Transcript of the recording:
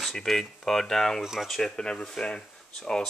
PCB board down with my chip and everything. It's all